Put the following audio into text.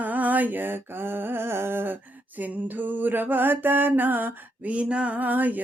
సింధూరవదన Vinayaka.